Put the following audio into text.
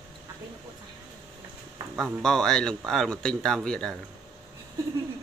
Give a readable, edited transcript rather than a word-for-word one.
អាពីនោះអួតសាហាវ បះអំបោឯងនឹងផ្អើលមកទិញតាមវាដែរ។